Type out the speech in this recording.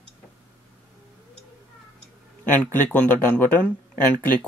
And click on the done button and click